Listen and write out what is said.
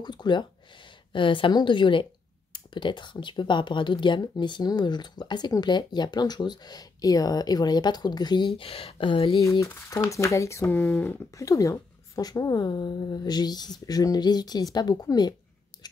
Beaucoup de couleurs. Ça manque de violet, peut-être, un petit peu par rapport à d'autres gammes, mais sinon je le trouve assez complet, il y a plein de choses, et voilà, il n'y a pas trop de gris, les teintes métalliques sont plutôt bien, franchement, je ne les utilise pas beaucoup, mais je